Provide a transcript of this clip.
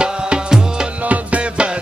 लाउंदे।